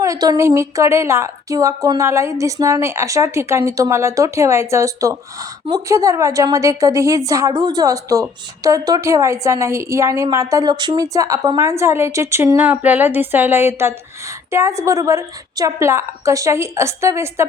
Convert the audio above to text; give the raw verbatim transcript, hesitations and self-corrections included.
तो नेहमी कडेला किंवा कोणालाही दिसणार नाही अशा ठिकाणी तुम्हाला तो ठेवायचा असतो. मुख्य दरवाजामध्ये कधीही झाडू जो असतो तर तो ठेवायचा नाही, याने माता लक्ष्मीचा अपमान झाल्याचे चिन्ह आपल्याला दिसायला येतात. त्याचबरोबर चपला कशाही अस्तव्यस्त.